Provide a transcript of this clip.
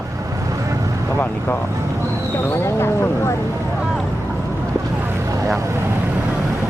ระหว่างนี้ก็ นู่น ยัง